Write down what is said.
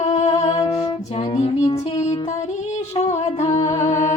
জানি মিছে তারে সাধা।